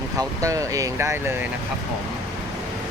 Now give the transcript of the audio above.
เคาน์เตอร์เองได้เลยนะครับผม